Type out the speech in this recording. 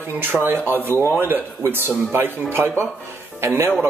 Baking tray, I've lined it with some baking paper, and now what